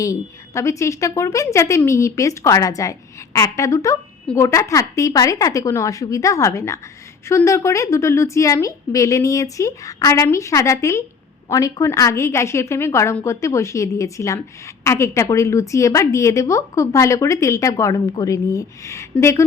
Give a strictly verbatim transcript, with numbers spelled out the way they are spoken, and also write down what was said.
নেই, তবে চেষ্টা করবেন যাতে মিহি পেস্ট করা যায়। একটা দুটো গোটা থাকতেই পারে, তাতে কোনো অসুবিধা হবে না। সুন্দর করে দুটো লুচি আমি বেলে নিয়েছি। আর আমি সাদা তেল অনেকক্ষণ আগেই গ্যাসের ফ্লেমে গরম করতে বসিয়ে দিয়েছিলাম। এক একটা করে লুচি এবার দিয়ে দেবো খুব ভালো করে তেলটা গরম করে নিয়ে। দেখুন।